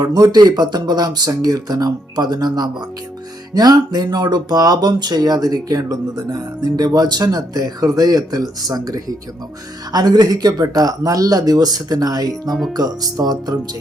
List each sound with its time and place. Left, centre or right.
0.0 s speech: right